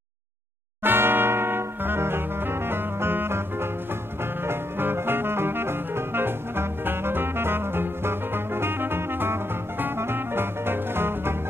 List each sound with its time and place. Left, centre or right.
0.8 s music: right